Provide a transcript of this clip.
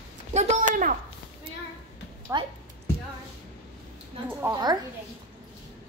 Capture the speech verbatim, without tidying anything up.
No, don't let him out. We are. What? We are. Not You are? Eating.